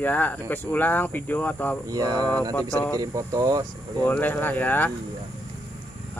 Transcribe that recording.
Ya, request ulang video atau iya, nanti bisa dikirim foto. Boleh lah ya. Iya.